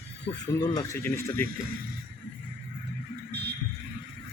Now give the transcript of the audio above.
খুব সুন্দর লাগছে জিনিসটা দেখতে।